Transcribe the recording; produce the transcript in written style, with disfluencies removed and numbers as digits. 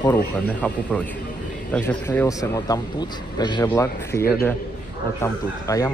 Porucha, nechápu proč. Takže přejel jsem odtamtud, takže vlak přijede odtamtud. A já